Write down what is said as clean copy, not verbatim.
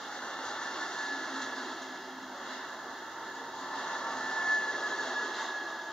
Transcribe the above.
(no speech)